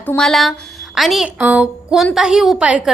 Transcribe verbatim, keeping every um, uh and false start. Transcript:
तुम्हाला आणि कोणताही उपाय.